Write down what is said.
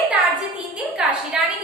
তার যে 3 দিন কাশি। রানী।